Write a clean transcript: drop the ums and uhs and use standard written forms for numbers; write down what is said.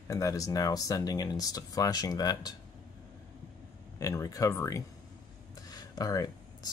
And that is now sending and flashing that in recovery. All right.